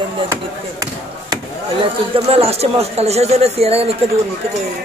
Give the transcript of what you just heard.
তুলতাম না, লাস্টে মাছ কালে শেষ হলে চেহারা নিকে দূর নিকে।